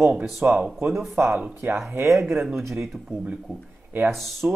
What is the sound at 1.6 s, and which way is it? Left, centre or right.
Speech, right.